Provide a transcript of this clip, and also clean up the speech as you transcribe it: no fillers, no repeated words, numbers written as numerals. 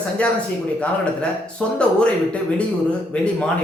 சஞ்சாரம் செய்யக்கூடிய காலகட்டத்தில் சொந்த ஊரை விட்டு வெளியூர், வெளி மாநிலம்.